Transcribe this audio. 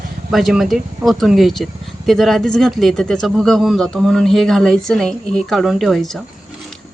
भाजीमध्ये ओतून घ्यायचे. ते जर आधीच घातले तर त्याचा भुगा होऊन जातो, म्हणून हे घालायचं नाही, हे काढून ठेवायचं.